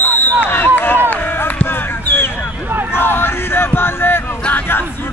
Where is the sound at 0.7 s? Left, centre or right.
Left.